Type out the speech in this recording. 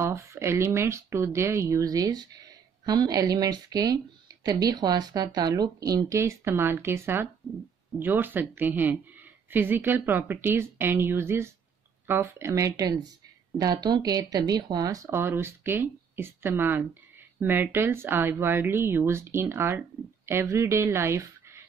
Of elements to their uses. हम elements के तबई ख़वास का ताल्लुक इनके इस्तेमाल के साथ जोड़ सकते हैं। Physical properties and uses of metals. धातुओं के तबई ख़वास और उसके इस्तेमाल। Metals are widely used in our everyday life.